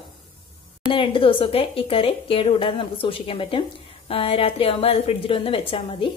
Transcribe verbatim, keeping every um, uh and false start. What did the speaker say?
അങ്ങനെ രണ്ട് ദിവസമൊക്കെ ഈ കറി കേടുകൂടാതെ നമുക്ക് സൂക്ഷിക്കാൻ പറ്റും. രാത്രിയാകുമ്പോൾ അത് ഫ്രിഡ്ജിലൊന്ന് വെച്ചാൽ മതി.